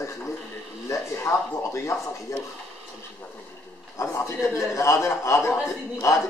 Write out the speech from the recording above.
يخليك اللائحة بعضيه صالحيه الآخر. غادي نعطيك غادي.